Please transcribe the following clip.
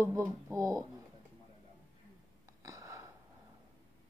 Bo.